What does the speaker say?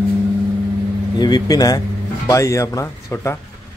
ये विपिन है, भाई है अपना छोटा।